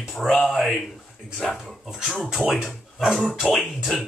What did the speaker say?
Prime example of true toydom, of true Toynton.